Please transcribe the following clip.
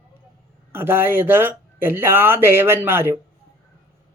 അതായത് എല്ലാ ദേവന്മാരും.